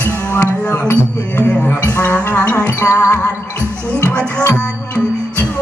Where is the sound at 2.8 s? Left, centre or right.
Left.